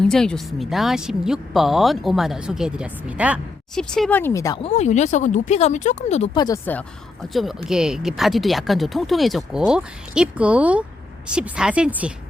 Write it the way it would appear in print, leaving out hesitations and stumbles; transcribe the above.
굉장히 좋습니다. 16번 5만원 소개해드렸습니다. 17번입니다. 어머, 이 녀석은 높이감이 조금 더 높아졌어요. 좀 이게 바디도 약간 더 통통해졌고 입구 14cm.